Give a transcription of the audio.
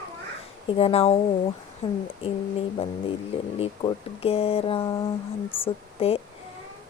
ಈಗ ನಾವು ಇಲ್ಲಿ ಬಂದು ಇಲ್ಲಿ ಕೊಟ್ಗೆರ ಅನಿಸುತ್ತೆ.